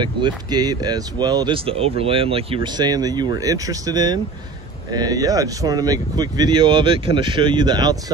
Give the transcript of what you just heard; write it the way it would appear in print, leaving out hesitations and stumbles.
Lift gate as well. It is the Overland, like you were saying that you were interested in. And yeah, I just wanted to make a quick video of it, kind of show you the outside.